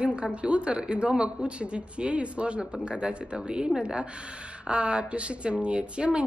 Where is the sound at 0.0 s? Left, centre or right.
Right.